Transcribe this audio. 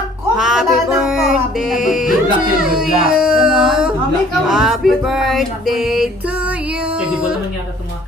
Happy birthday to you. Happy birthday to you. Edible naman yata itong mga.